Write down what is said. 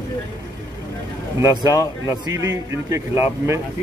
नशीली इनके खिलाफ में।